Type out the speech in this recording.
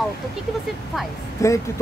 O que que você faz? Tem que